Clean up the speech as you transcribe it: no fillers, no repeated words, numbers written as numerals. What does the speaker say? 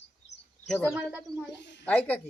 हे बघा. जमल का तुम्हाला? ऐका की.